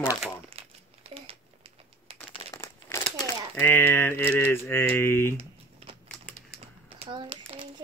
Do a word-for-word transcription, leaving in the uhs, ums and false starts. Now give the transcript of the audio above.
Smart Bomb. Yeah. And it is a color.